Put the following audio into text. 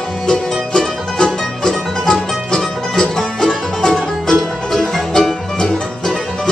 (no speech)